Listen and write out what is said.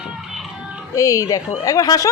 এই দেখো, একবার হাসো।